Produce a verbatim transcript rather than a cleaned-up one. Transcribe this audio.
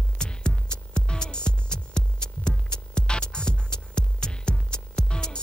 (no speech)